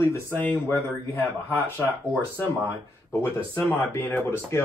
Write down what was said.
The same whether you have a Hotshot or a semi, but with a semi being able to scale.